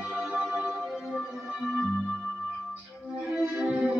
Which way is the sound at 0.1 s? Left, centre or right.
Centre.